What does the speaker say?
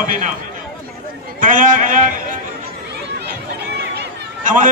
হবে না। দেখা যাক আমাদের।